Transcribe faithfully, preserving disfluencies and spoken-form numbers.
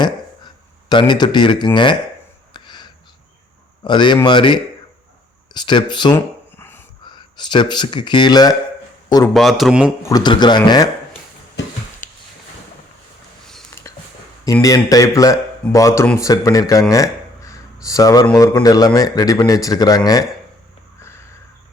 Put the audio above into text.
தண்ணி தொட்டி இருக்குங்க. அதே மாதிரி ஸ்டெப்ஸும் ஸ்டெப்ஸுக்கு கீழே ஒரு பாத்ரூமும் கொடுத்துருக்குறாங்க. இந்தியன் டைப்பில் பாத்ரூம் செட் பண்ணியிருக்காங்க. ஷவர் முதற்கொண்டு எல்லாமே ரெடி பண்ணி வச்சுருக்கிறாங்க.